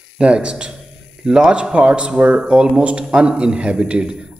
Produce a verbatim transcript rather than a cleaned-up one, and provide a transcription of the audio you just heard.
Next, large parts were almost uninhabited.